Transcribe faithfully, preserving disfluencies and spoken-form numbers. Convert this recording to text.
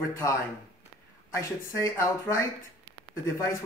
Time. I should say outright, the device.